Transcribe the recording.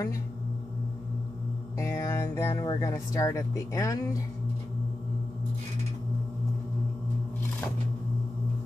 And then we're going to start at the end.